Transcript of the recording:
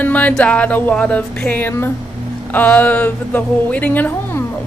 And my dad a lot of pain of the whole waiting at home.